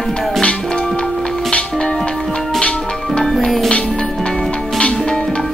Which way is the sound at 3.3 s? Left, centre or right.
Centre.